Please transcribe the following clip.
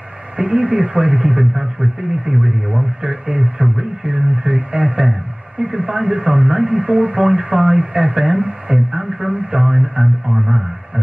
The easiest way to keep in touch with BBC Radio Ulster is to retune to FM. You can find us on 94.5 FM in Antrim, Down and Armagh.